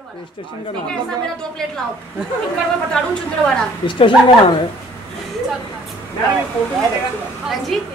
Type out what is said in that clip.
Station का नाम। ऐसा मेरा 2 प्लेट लाओ, इक्कड़ में पटाड़ू चुंदड़वाड़ा। स्टेशन का नाम है। हाँ जी।